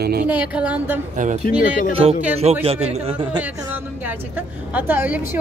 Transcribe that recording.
Yine yakalandım. Evet. Yine Kim yakaladı yakalandım. acaba? Çok Kendi başıma yakın. yakalandım ama yakalandım gerçekten. Hatta öyle bir şey.